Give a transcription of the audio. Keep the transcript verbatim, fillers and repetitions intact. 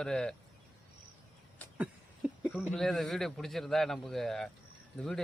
ஒரு உண்மையிலே இந்த வீடியோ பிடிச்சிருந்தா நமக்கு இந்த வீடியோ.